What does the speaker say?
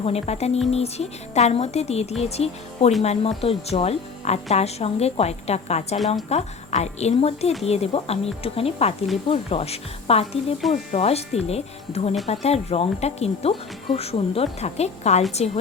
ধনেপাতা নিয়ে নিয়েছি, তার মধ্যে দিয়ে দিয়েছি পরিমাণ মতো জল আর তার সঙ্গে কয়েকটা কাঁচা লঙ্কা, আর এর মধ্যে দিয়ে দেব আমি একটুখানি পাতিলেবুর রস। পাতিলেবুর রস দিলে ধনেপাতার রঙটা কিন্তু খুব সুন্দর থাকে, কালচে হয়ে।